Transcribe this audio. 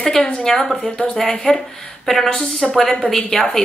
Este que os he enseñado, por cierto, es de iHerb, pero no sé si se pueden pedir ya.